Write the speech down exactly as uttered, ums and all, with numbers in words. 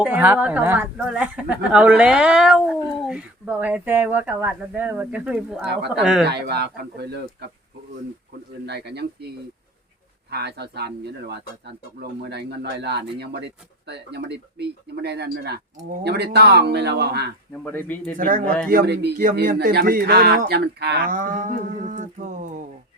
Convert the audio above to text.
แต่ หัก ว่าก นะ วัดโลดแหล้ว เอาแล้ว บอกให้แต่ว่ากวัดแล้วเด้อมันก็มีผู้เอา เราก็ตั้งใจว่าคันเคยเลิกกับผู้อื่นคนอื่นใดก็ยังสิทายสาวสันอยู่นั่นแหละว่าสาวสันตกลงเมื่อใดเงินร้อยล้านนี่ยังบ่ได้เตะยังบ่ได้ปียังบ่ได้นั่นเลยนะยังบ่ได้ต้องเลยเราว่าฮะ ยังบ่ได้บิได้ แสดงว่า บินเลย เกียมเกียมเมียนเต็มที่เลยเนาะ ยามันขาด อ้าวโธ่